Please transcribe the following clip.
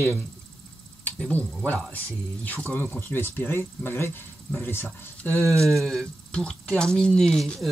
Mais bon, voilà, il faut quand même continuer à espérer malgré ça. Pour terminer,